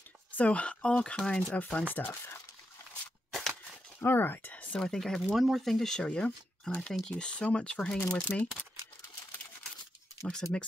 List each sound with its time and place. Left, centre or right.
0.4 s speech: left
2.0 s speech: left
4.0 s speech: left
4.7 s speech: centre
8.2 s speech: left
10.3 s speech: centre